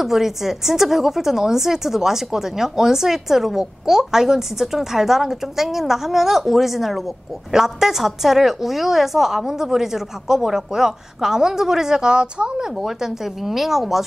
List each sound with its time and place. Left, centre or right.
0.0 s a woman's voice: centre
12.7 s a woman's voice: centre